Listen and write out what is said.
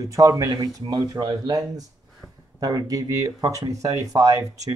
12mm motorized lens. That will give you approximately 35 to